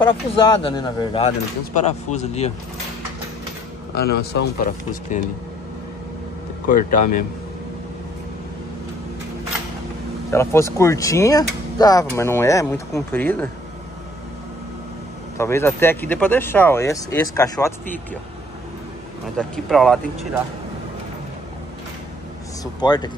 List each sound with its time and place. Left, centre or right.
0.0 s speech: centre
4.2 s speech: left
6.7 s a man's voice: left
10.3 s speech: centre
15.3 s speech: centre
19.3 s speech: centre
22.6 s speech: centre